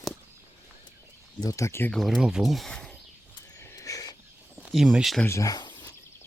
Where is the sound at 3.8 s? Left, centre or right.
Left.